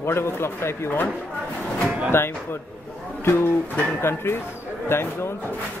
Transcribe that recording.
Whatever clock type you want, time for two different countries, time zones.